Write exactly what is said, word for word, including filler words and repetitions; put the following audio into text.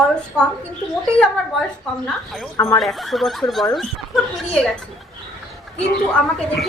বয়স কম, কিন্তু মোটেই আমার বয়স কম না। আমার একশো বছর বয়স পেরিয়ে গেছে, কিন্তু আমাকে দেখে।